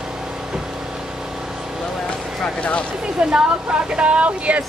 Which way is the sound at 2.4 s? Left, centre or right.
Left.